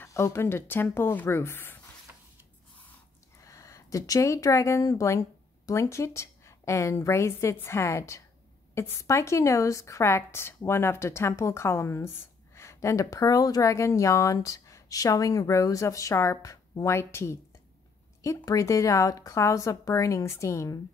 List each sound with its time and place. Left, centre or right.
0.0 s a woman's voice: left
3.4 s a woman's voice: left